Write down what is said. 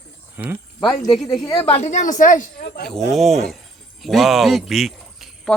ভাই, দেখি, দেখি, এই বালতি নিয়ে আনো শেষ। ও, wow, big.